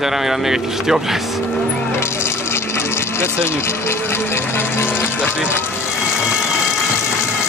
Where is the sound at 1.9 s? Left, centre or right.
Left.